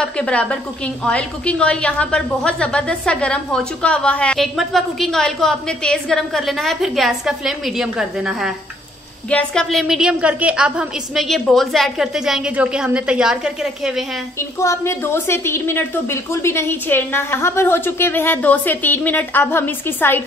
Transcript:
Cup के बराबर cooking oil. Cooking oil यहाँ पर बहुत जबरदस्त सा गर्म हो चुका हुआ है। एक मरतबा कुकिंग ऑयल को आपने तेज गर्म कर लेना है, फिर गैस का फ्लेम मीडियम कर देना है। गैस का फ्लेम मीडियम करके अब हम इसमें ये बॉल्स ऐड करते जाएंगे जो कि हमने तैयार करके रखे हुए हैं। इनको आपने 2 से 3 मिनट तो बिल्कुल भी नहीं छेड़ना है। यहाँ पर हो चुके हुए हैं 2 से 3 मिनट। अब हम इसकी साइड